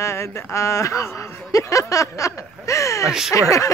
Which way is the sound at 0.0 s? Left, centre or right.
Left.